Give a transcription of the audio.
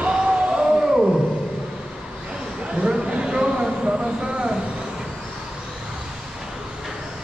Oh! We're gonna keep it going side by side.